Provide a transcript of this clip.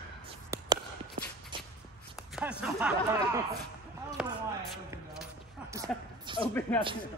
That's I don't know why I opened up. Open up.